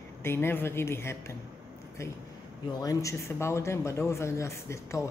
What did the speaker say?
They never really happen, okay? You are anxious about them, but those are just the thoughts.